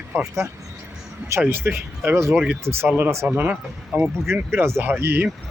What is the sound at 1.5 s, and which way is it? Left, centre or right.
Speech, right.